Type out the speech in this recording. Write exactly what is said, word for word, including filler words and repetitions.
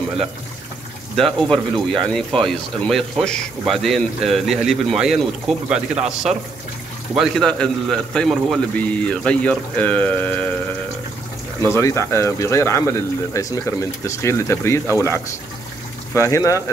لا، ده overflow يعني فايظ، المية تخش وبعدين آه، ليها level معين وتكب بعد كده على الصرف، وبعد كده ال- ال timer هو اللي بيغير آه، نظرية آه، بيغير عمل ال ice maker من تسخين لتبريد أو العكس. فهنا.